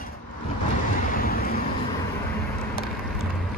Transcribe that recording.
(no speech)